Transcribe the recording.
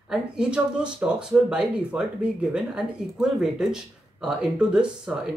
And each of those stocks will by default be given an equal weightage into this